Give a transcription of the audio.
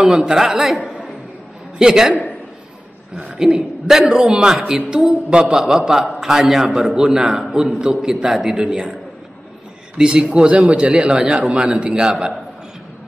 Mangontrak lai. Ya kan? Nah, ini. Dan rumah itu, bapak-bapak, hanya berguna untuk kita di dunia. Di siko sajo ambo caliak lah banyak rumah nan tingga, Pak.